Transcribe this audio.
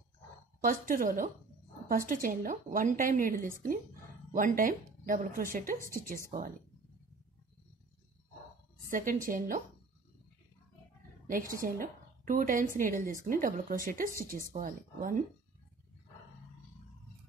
First రోలో first చైన్లో 1 time needle తీసుకుని 1 time double crochet stitch చేసుకోవాలి. సెకండ్ చైన్లో నెక్స్ట్ చైన్లో 2 టైమ్స్ నీడిల్ తీసుకుని double crochet stitch చేసుకోవాలి. 1.